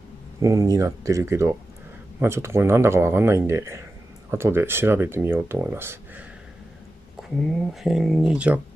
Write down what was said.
オンになってるけど、まあちょっとこれなんだかわかんないんで、後で調べてみようと思います。この辺に若